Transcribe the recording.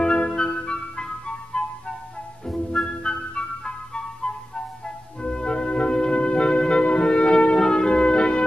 (no speech)